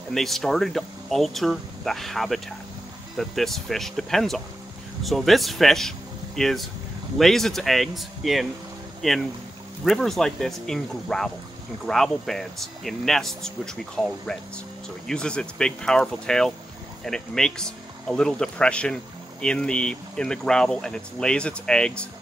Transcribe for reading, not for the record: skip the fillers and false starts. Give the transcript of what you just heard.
And they started to alter the habitat that this fish depends on. So this fish lays its eggs in rivers like this in gravel beds, in nests which we call redds. So it uses its big powerful tail and it makes a little depression in the gravel, and it lays its eggs.